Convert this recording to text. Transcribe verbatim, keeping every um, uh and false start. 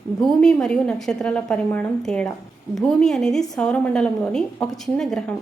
భూమి మరియు నక్షత్రాల పరిమాణం తేడా. భూమి అనేది సౌరమండలంలోని ఒక చిన్న గ్రహం.